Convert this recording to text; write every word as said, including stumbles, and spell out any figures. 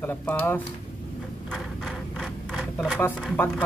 Kita lepas, kita lepas empat.